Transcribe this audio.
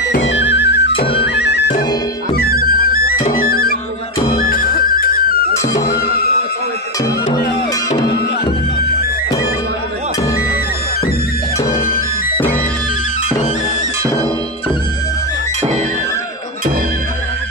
(no speech)